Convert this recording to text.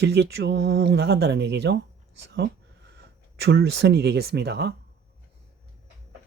길게 쭉 나간다는 얘기죠. 그래서 줄선이 되겠습니다.